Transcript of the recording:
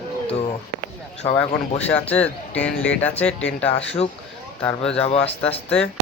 তো সবাই এখন বসে আছে, ট্রেন লেট আছে, ট্রেনটা আসুক তারপরে যাবো আস্তে আস্তে।